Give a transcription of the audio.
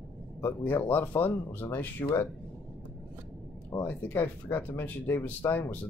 But we had a lot of fun. It was a nice Shuette. Well, I think I forgot to mention David Stein was a